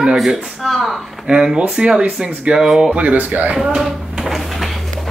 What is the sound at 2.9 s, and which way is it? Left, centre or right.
Speech, right.